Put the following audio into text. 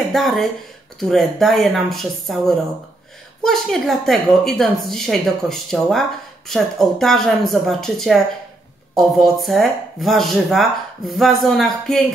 Dary, które daje nam przez cały rok. Właśnie dlatego, idąc dzisiaj do kościoła, przed ołtarzem zobaczycie owoce, warzywa w wazonach pięknych.